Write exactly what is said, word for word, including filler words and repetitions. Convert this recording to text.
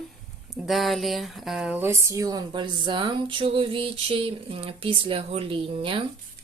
Далі лосьйон бальзам чоловічий після гоління.